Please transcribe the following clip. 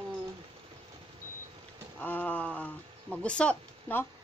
Magusot, no?